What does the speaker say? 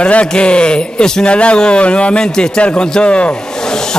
Verdad que es un halago nuevamente estar con todo.